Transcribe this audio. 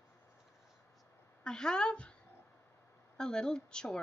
I have a little chore.